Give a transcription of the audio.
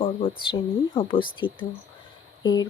পর্বতশ্রেণী অবস্থিত। এর।